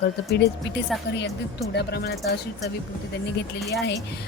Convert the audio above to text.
तर पिठी साखर ही अगदी थोड्या प्रमाणात अशी चवीपुरती त्यांनी घेतलेली आहे.